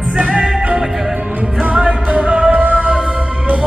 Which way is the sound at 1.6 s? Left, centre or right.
Right.